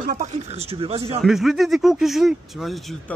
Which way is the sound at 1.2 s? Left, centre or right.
Centre.